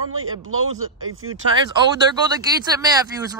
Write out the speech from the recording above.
Normally it blows it a few times. Oh, there go the gates at Matthews.